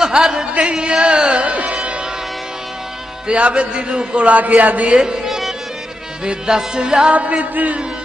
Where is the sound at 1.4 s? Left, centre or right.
Right.